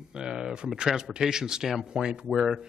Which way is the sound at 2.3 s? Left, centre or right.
Centre.